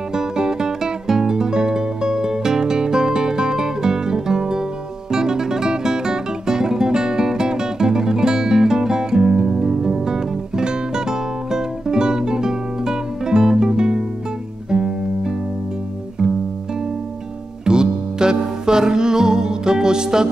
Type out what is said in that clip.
Tutto è fernuto, può sta'